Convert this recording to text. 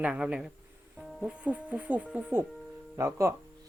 ดังครับเนี่ย ฟุบฟุบฟุบฟุบฟุบฟุบแล้วก็